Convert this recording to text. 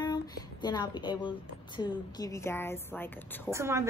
Then I'll be able to give you guys like a tour. To my